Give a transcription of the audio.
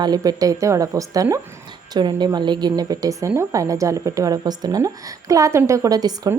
జాలి పెట్టి అయితే వడపోస్తాను. చూడండి, మళ్ళీ గిన్నె పెట్టేసాను, పైన జాలి పెట్టి వడపోస్తున్నాను. క్లాత్ ఉంటే కూడా తీసుకోండి.